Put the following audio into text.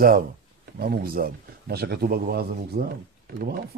מה מוגזם? מה שכתוב בגמרא זה מוגזם? הגמרא.